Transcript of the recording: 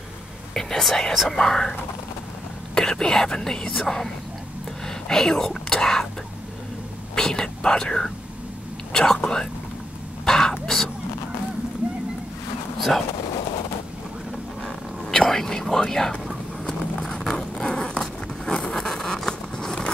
In this ASMR, gonna be having these um Halo Top peanut butter chocolate pops. So, join me, will ya?